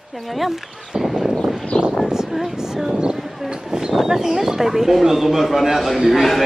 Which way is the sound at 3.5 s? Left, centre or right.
Right.